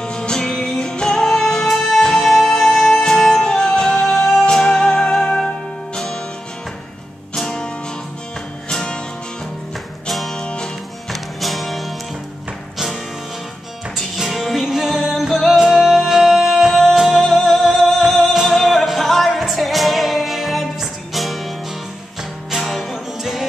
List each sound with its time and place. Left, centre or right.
0.0 s music: centre
7.3 s music: centre
10.0 s music: centre
10.4 s music: centre
11.1 s music: centre
13.9 s music: centre